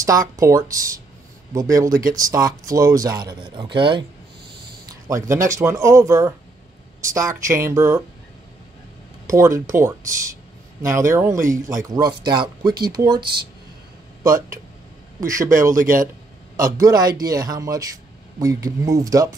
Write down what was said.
Stock ports, we'll be able to get stock flows out of it, okay? Like the next one over, stock chamber, ported ports. Now, they're only like roughed out quickie ports, but we should be able to get a good idea how much we moved up.